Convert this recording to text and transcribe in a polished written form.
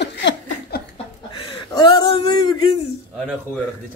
راه ما يمكنش. أنا خويا راه خديت.